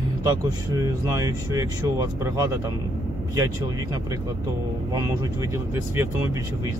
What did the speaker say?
Також знаю, що якщо у вас бригада там 5 чоловік, наприклад, то вам можуть виділити свій автомобіль, щоб ви їздили.